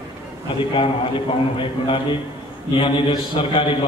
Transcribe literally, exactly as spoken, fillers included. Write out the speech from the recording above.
अधिकार उहाँले पाउनुभएको हुनाले यहाँनिर सरकारी।